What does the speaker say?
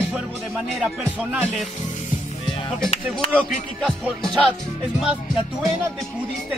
Cuervo de manera personales. Porque seguro criticas por chat. Es más, la tuena te pudiste.